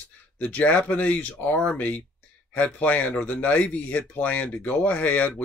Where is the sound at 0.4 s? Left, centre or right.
Centre.